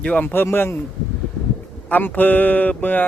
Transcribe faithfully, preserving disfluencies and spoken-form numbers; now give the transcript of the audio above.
อยู่อำเภอเมือง อำเภอเมือง.